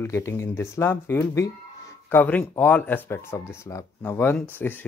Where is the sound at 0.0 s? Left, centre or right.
Left.